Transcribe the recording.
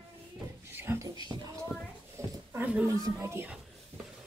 She's counting, she's counting. I have an amazing idea.